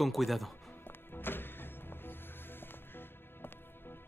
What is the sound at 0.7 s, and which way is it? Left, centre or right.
Music, left.